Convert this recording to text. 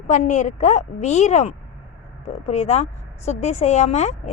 பண்ணியிருக்க வீரம், புரியுதா? சுத்தி செய்யாமல்.